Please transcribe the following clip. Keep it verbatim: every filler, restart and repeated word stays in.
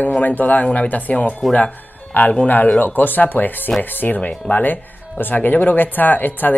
En un momento dado en una habitación oscura alguna cosa, pues sí sirve, ¿vale? O sea que yo creo que esta, esta de